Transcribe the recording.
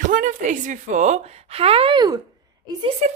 One of these before. How? Is this a